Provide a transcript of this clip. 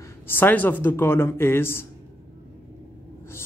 Size of the column is